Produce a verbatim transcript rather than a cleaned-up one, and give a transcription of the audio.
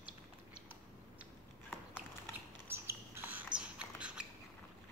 (no speech)